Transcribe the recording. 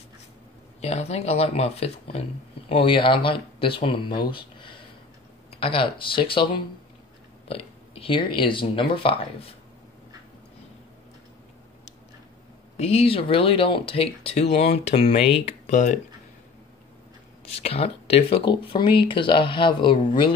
Yeah, I think I like my fifth one. Well, yeah, I like this one the most. I got 6 of them, but here is number 5. These really don't take too long to make, but it's kind of difficult for me because I have a really